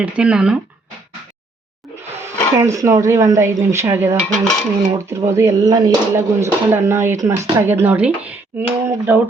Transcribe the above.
ಇಡ್ತೀನಿ ನಾನು. ಫ್ರೆಂಡ್ಸ್ ನೋಡಿರಿ, ಒಂದು 5 ನಿಮಿಷ ಆಗ್ಯದ ಫ್ರೆಂಡ್ಸ್. ನೀವು ನೋಡ್ತಿರ್ಬೋದು, ಎಲ್ಲ ನೀರೆಲ್ಲ ಗುಂಜ್ಕೊಂಡು ಅನ್ನ ಎಷ್ಟು ಮಸ್ತ್ ಆಗ್ಯದ ನೋಡಿರಿ. ನೀವು ಡೌಟ್.